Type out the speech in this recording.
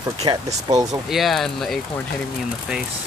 For cat disposal. Yeah, and the acorn hitting me in the face.